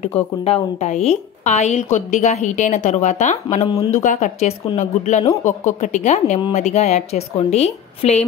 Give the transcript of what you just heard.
అంటుకోకుండా ఉంటాయి. ఆయిల్ కొద్దిగా హీట్ అయిన తరువాత మనం ముందుగా కట్ చేసుకున్న గుడ్లను ఒక్కొక్కటిగా నెమ్మదిగా యాడ్ చేసుకోండి. ఫ్లేమ్